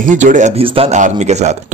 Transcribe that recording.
नहीं जुड़े अभिस्तान आर्मी के साथ।